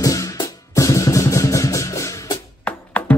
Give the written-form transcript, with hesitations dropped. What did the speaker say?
(no speech)